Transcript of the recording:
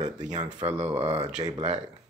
The young fellow, Jay Black.